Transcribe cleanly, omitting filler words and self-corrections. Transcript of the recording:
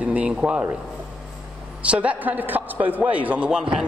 In the inquiry. So that kind of cuts both ways. On the one hand,